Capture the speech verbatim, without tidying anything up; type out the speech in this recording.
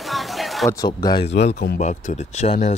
What's up, guys? Welcome back to the channel.